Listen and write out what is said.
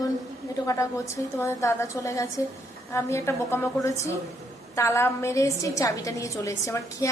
এটো কাটা করছি, তোমাদের দাদা চলে গেছে, আমি একটা বোকামো করেছি, তালা মেরে এসেছি, চাবিটা নিয়ে চলে এসেছি, আমার খেয়াল।